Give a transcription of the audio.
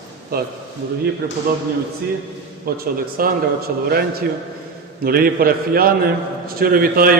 Так, дорогі преподобні отці, отче Олександре, отче Лаврентію, дорогі парафіяни, щиро вітаю.